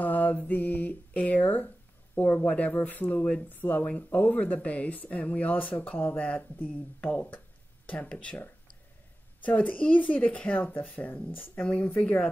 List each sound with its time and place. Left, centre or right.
0.0 s mantra: left
2.1 s speech: left